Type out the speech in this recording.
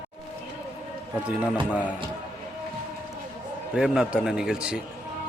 பார்த்திங்கன்னா நம்ம பிரேம்நாத் அண்ணன் நிகழ்ச்சி.